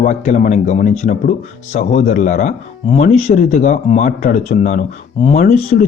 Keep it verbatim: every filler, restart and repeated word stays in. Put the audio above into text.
వాక్యాలు మనం గమనించినప్పుడు, సహోదరులారా, మనుష్యరీతిగా మాట్లాడుచున్నాను. మనుష్యుడు.